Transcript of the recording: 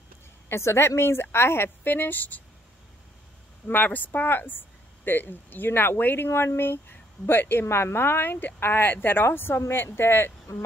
And so that means I have finished my response, that you're not waiting on me. But in my mind, that also meant that